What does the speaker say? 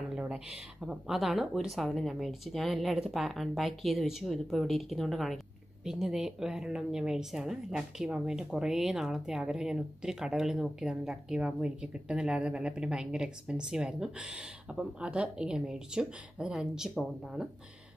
ഇവിടെ. അപ്പം അതാണ് ഒരു സാധനം ഞാൻ മേടിച്ചു. ഞാൻ എല്ലായിടത്തും അൺപാക്ക് ചെയ്ത് വെച്ചു. ഇതിപ്പോൾ ഇവിടെ ഇരിക്കുന്നതുകൊണ്ട് കാണിക്കും. പിന്നെ ഇതേ വേറെണ്ണം ഞാൻ മേടിച്ചതാണ് ലക്കി ബാമ്പു. എന്റെ കുറേ നാളത്തെ ആഗ്രഹം, ഞാൻ ഒത്തിരി കടകളിൽ നോക്കിയതാണ് ലക്കി ബാമ്പു, എനിക്ക് കിട്ടുന്നില്ലായിരുന്നു. വില പിന്നെ ഭയങ്കര എക്സ്പെൻസീവായിരുന്നു. അപ്പം അത് ഞാൻ മേടിച്ചു. അതിന് 5 പൗണ്ടാണ്.